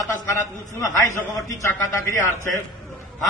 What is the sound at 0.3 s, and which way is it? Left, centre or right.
A man's voice, left.